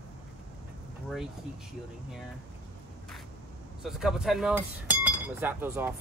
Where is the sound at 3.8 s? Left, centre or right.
Centre.